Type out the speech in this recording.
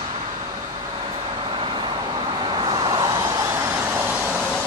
(no speech)